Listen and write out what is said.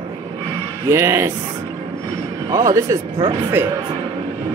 Yes! Oh, this is perfect!